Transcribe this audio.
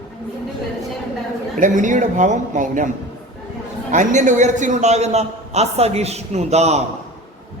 ഇവിടെ മുനിയുടെ ഭാവം മൗനം. അന്യന്റെ ഉയർച്ചയിലുണ്ടാകുന്ന അസഹിഷ്ണുത.